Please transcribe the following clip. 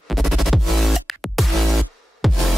(no speech)